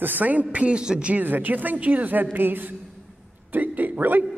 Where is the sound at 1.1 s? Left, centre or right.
Right.